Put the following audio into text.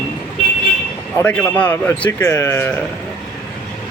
அடைக்கலமாக வச்சு.